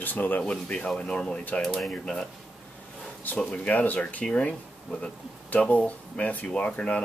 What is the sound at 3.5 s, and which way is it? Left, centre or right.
Speech, left.